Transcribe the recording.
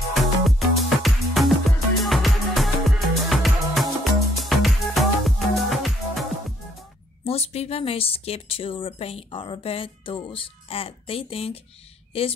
Most people may skip to repaint or repair those as they think it is.